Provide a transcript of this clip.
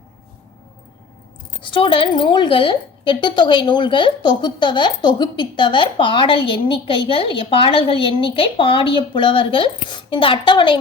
Student, நூல்கள், எட்டுத்தொகை நூல்கள், தொகுத்தவர், தொகுப்பித்தவர், பாடல் எண்ணிக்கைகள், பாடல்கள் எண்ணிக்கை, பாடிய புலவர்கள், இந்த அட்டவணை.